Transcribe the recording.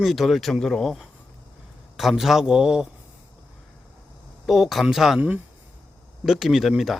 돋을 정도로 감사하고 또 감사한 느낌이 듭니다.